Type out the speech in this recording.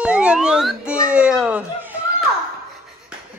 Meu Deus!